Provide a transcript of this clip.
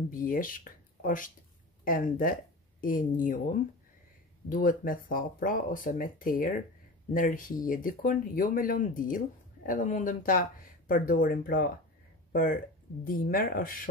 Bjeshkë është ende i njomë, duhet me tha pra ose me terë nër hije dikun, jo me lon n'dill, edhe mundem ta përdorim pra për dimër, është.